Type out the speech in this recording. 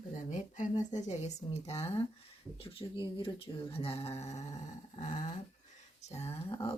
그 다음에 팔 마사지 하겠습니다. 쭉쭉이 위로 쭉 하나, up. 자, up.